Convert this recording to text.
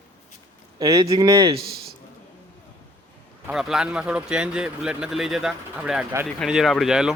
એ જિગ્નેશ, આપણા પ્લાનમાં થોડોક ચેન્જ છે, બુલેટ નથી લઈ જતા આપણે, આ ગાડી ખણી જરા આપણે જાયલો.